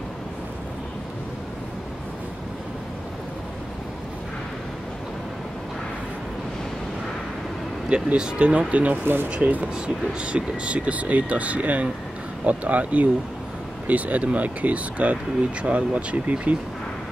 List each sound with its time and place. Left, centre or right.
7.9 s speech: centre
9.0 s speech: right
9.3 s speech: right